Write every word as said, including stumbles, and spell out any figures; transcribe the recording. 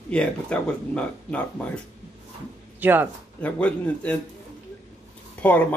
Yeah, but that was not not my Job. That wasn't part of my.